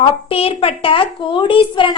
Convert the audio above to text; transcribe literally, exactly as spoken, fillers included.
அப்பேற்பட்ட கோடீஸ்வரன்.